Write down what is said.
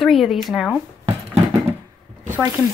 3 of these now, so I can